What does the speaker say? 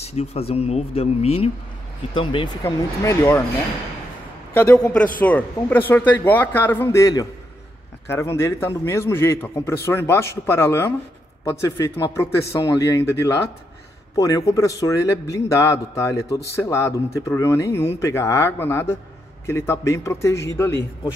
Decidiu fazer um novo de alumínio, que também fica muito melhor, né? Cadê o compressor? O compressor tá igual a caravan dele, ó. A caravan dele tá do mesmo jeito, ó. Compressor embaixo do paralama, pode ser feita uma proteção ali ainda de lata. Porém, o compressor ele é blindado, tá? Ele é todo selado, não tem problema nenhum pegar água, nada, que ele tá bem protegido ali.